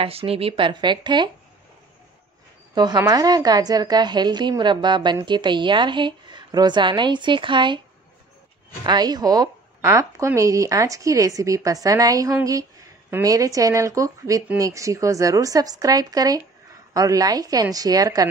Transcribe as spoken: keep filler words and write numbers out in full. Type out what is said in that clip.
चाशनी भी परफेक्ट है। तो हमारा गाजर का हेल्दी मुरब्बा बनके तैयार है। रोज़ाना इसे खाएं। I hope आपको मेरी आज की रेसिपी पसंद आई होंगी। मेरे channel cook with निक्षी को ज़रूर सब्सक्राइब करें और like and share करना।